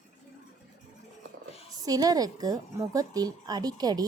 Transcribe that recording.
சிலருக்கு முகத்தில் அடிக்கடி.